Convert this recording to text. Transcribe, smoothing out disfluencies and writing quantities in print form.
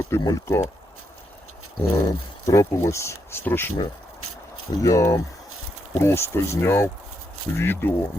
Малька. Трапилось страшне. Я просто зняв відео.